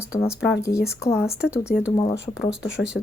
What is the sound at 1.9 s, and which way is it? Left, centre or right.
Speech, centre.